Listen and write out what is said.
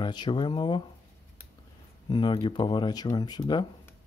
Поворачиваем его. Ноги поворачиваем сюда.